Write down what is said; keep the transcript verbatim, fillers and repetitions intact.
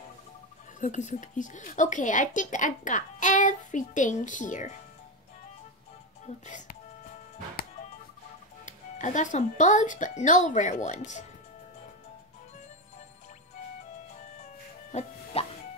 So confused. Okay, I think I got everything here. Oops. I got some bugs, but no rare ones. What the?